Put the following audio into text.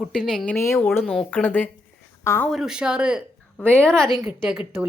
കുട്ടീനെ എങ്ങനെയേ ഓള് നോക്കണത്. ആ ഒരു ഉഷാറ് വേറെ ആരെയും കിട്ടിയാൽ കിട്ടൂല.